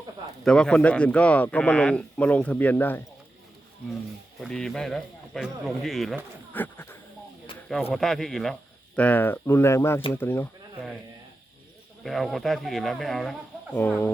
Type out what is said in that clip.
แต่ว่าคนทางอื่นก็มาลงทะเบียนได้ อืมพอดีไม่แล้วไปลงที่อื่นแล้วไปเอาโควต้าที่อื่นแล้ว แต่รุนแรงมากใช่ไหมตอนนี้เนาะ ใช่ไปเอาโควต้าที่อื่นแล้วไม่เอาแล้ว โอ้